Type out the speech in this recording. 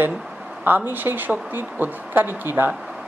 আমি সেই শক্তির অধিকারী কিনা।